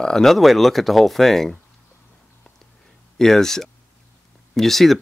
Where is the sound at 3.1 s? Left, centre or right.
Centre.